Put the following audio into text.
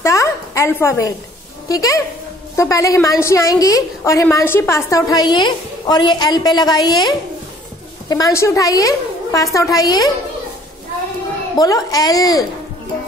The alphabet. ठीक है, तो पहले हिमांशी आएंगी और हिमांशी पास्ता उठाइए और ये एल पे लगाइए। हिमांशी उठाइए, पास्ता उठाइए, बोलो एल।